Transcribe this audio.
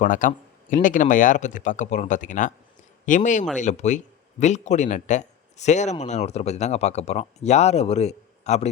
வணக்கம். இன்றைக்கி நம்ம யாரை பற்றி பார்க்க போகிறோம்னு பார்த்தீங்கன்னா, இமயமலையில் போய் வில்கொடி நட்ட சேர மன்னன் ஒருத்தரை பற்றி தாங்க பார்க்க போகிறோம். யார் அவர் அப்படின்னு.